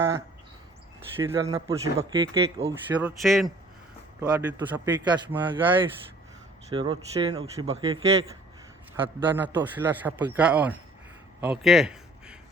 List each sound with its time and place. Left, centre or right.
1.1 s speech: centre
3.2 s a man's voice: centre
6.7 s speech: centre
9.2 s a man's voice: centre
11.3 s a sound: centre